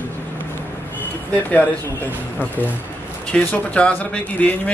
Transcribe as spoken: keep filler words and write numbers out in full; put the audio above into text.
कितने प्यारे सूट हैं जी, ओके। छह सौ पचास रुपए की रेंज में।